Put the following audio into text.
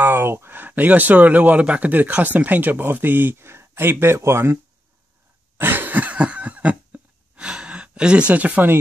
Now you guys saw a little while back I did a custom paint job of the 8-bit one. This is such a funny